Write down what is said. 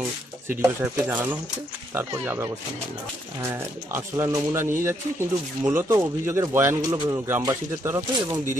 সিডিও সাহেবকে জানানো হচ্ছে, তারপর যা ব্যবস্থা নেওয়া। হ্যাঁ, আরশোলার নমুনা নিয়ে যাচ্ছি, কিন্তু মূলত অভিযোগের বয়ানগুলো গ্রামবাসীদের তরফে এবং দিদি।